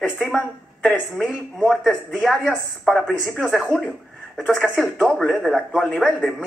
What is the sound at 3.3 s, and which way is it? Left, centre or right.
Speech, centre.